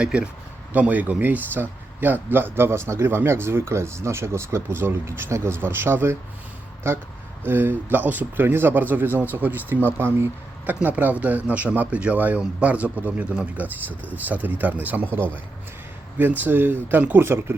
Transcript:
Najpierw do mojego miejsca. Ja dla Was nagrywam jak zwykle z naszego sklepu zoologicznego z Warszawy. Tak? Dla osób, które nie za bardzo wiedzą, o co chodzi z tymi mapami, tak naprawdę nasze mapy działają bardzo podobnie do nawigacji satelitarnej, samochodowej. Więc ten kursor, który